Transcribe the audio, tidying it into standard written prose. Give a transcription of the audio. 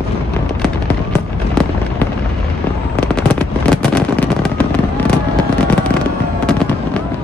(no speech)